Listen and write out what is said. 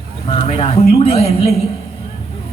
มาไม่ได้ มึงรู้ได้ไงเรื่องนี้